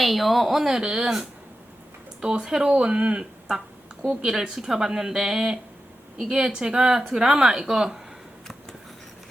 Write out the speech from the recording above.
오늘은 또 새로운 닭고기를 시켜봤는데 이게 제가 드라마 이거.